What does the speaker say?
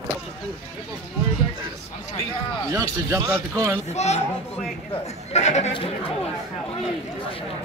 The youngster jumped out the car.